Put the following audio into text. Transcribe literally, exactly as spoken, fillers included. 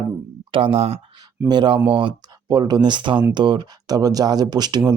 টানা, মেরামত, পল্টন স্থানান্তর, তারপর জাহাজে পোস্টিং।